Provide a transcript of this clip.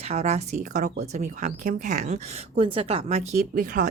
ชาวราศีกรกฎจะมีความเข้มแข็ง คุณจะกลับมาคิดวิเคราะห์